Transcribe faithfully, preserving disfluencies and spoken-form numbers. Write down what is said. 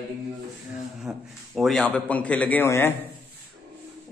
और यहाँ पे पंखे लगे हुए हैं।